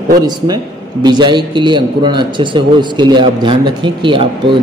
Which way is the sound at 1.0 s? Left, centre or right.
Centre.